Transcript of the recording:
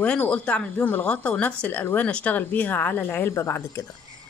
وقلت اعمل بيهم الغطا، ونفس الألوان اشتغل بيها على العلبة بعد كده.